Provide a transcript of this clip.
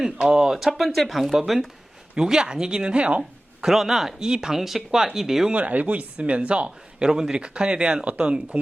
첫 번째 방법은 요게 아니기는 해요. 그러나 이 방식과 이 내용을 알고 있으면서 여러분들이 극한에 대한 어떤